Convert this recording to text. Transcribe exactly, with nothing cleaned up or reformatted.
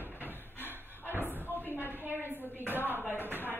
I was hoping my parents would be gone by the time.